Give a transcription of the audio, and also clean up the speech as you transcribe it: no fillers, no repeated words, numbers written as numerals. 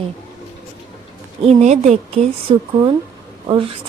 इन्हें देख के सुकून और।